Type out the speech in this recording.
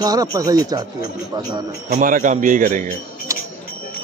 सारा पैसा ये चाहते हैं अपने पास आना। हमारा काम भी यही करेंगे।